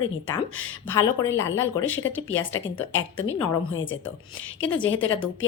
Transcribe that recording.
নিতাম ভালো করে লাল লাল করে, সেক্ষেত্রে পেঁয়াজটা কিন্তু একদমই নরম হয়ে যেত। কিন্তু যেহেতু এটা দো।